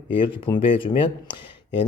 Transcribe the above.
얘 이렇게 분배해주면 얘는